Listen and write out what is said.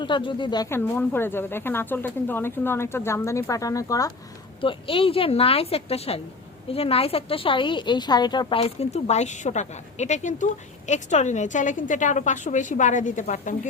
যদি দেখেন মন ভরে যাবে। দেখেন আঁচলটা কিন্তু অনেক সুন্দর, অনেকটা জামদানি প্যাটার্নে করা। তো এই যে নাইস একটা শাড়ি, এই যে নাইস একটা শাড়ি, এই শাড়িটার প্রাইস কিন্তু 2200 টাকা। এটা কিন্তু এক্সট্রাঅর্ডিনারি, চাইলে কিন্তু এটা আরো 500 বেশি বাড়ায় দিতে পারতাম।